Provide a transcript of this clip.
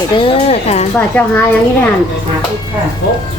เด้อค่ะ ว่าเจ้าหาอย่างนี้ได้หัน